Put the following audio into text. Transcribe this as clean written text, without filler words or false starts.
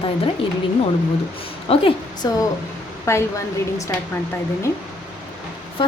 ಇದ್ದರೆ ಈ ರೀಡಿಂಗ್ ನೋಡ್ಬೋದು. Okay, so pile 1 reading start ಮಾಡ್ತಾ ಇದ್ದೀನಿ.